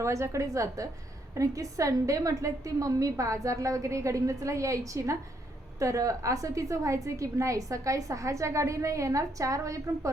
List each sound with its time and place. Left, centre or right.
0.0 s a woman's voice: right